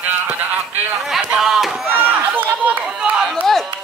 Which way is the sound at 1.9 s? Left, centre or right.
Right.